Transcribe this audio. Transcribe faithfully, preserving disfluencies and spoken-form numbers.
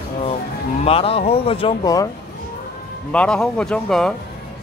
어, 마라호그 전골, 마라호그 전골.